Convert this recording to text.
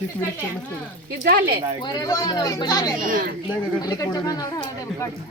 किती झाले? नाही का गटरात पडून.